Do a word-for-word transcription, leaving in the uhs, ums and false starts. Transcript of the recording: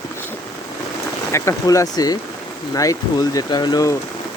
একটা ফুল আছে নাইট ফুল, যেটা হলো।